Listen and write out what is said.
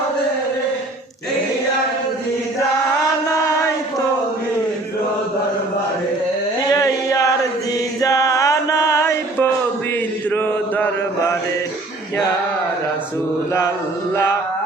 এই আরজি জানাই পবিত্র দরবারে, এই আরজি জানাই পবিত্র দরবারে, ইয়া রাসূলুল্লাহ।